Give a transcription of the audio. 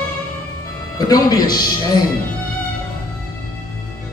But don't be ashamed.